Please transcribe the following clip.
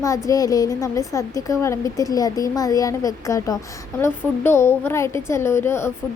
മാതിരി ഇലയിൽ നമ്മൾ സദ്യയൊക്കെ വിളമ്പിത്തരില്ലേ, അതേമാതിരിയാണ് വെക്കുക കേട്ടോ. നമ്മൾ ഫുഡ് ഓവറായിട്ട് ചിലർ ഫുഡ്.